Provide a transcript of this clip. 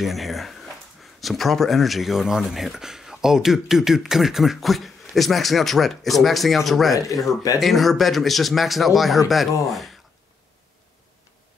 In here. Some proper energy going on in here. Oh, dude, come here, quick. It's maxing out to red. It's maxing out to red. In her bedroom? In her bedroom. It's just maxing out by her bed. God.